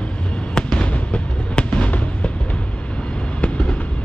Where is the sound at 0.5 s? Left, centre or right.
Centre.